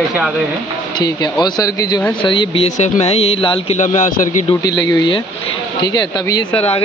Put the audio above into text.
ऐसे आ गए हैं। ठीक है। और सर की जो है सर ये BSF में है, यही लाल किला में आज सर की ड्यूटी लगी हुई है, ठीक है, तभी ये सर आ गए।